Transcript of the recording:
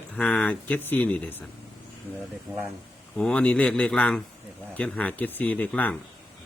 574นี่เด้สัน เนื้อเด็กข้างล่าง โอ้อันนี้เลขล่าง เลขล่าง 7574เลขล่าง